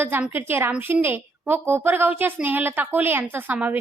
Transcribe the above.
जामखेडचे राम शिंदे व कोपरगावच्या स्नेहलता कोले यांचा समावेश.